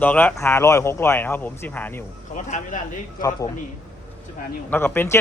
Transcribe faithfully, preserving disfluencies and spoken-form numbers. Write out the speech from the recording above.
ดอกละห้าร้อยหกร้อยนะครับผมสิบห้านิ้ว เขามาถามอยู่ร้านเลย ครับผม นี่สิบห้านิ้ว แล้วก็เป็น